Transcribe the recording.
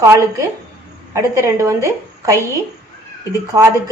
காலுக்கு, அடுத்த ரெண்டு வந்து கை, இது காதுக்கு.